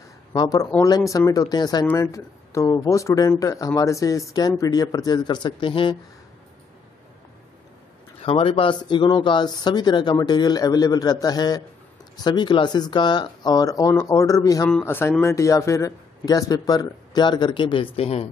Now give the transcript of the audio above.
वहाँ पर online submit होते हैं असाइनमेंट, तो वो स्टूडेंट हमारे से scan PDF purchase कर सकते हैं। हमारे पास इग्नू का सभी तरह का मटेरियल अवेलेबल रहता है, सभी क्लासेस का, और ऑन ऑर्डर भी हम असाइनमेंट या फिर गैस पेपर तैयार करके भेजते हैं।